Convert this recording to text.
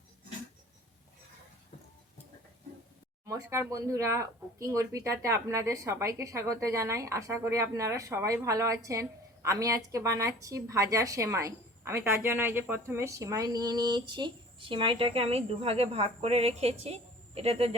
নমস্কার বন্ধুরা, কুকিং অর্পিতাতে আপনাদের সবাইকে স্বাগত জানাই। আশা করি আপনারা সবাই ভালো আছেন। আমি আজকে বানাচ্ছি ভাজা সেমাই। আমি তার জন্য এই যে প্রথমে সেমাই নিয়ে নিয়েছি। সেমাইটাকে আমি দুভাগে ভাগ করে রেখেছি। এটা তো।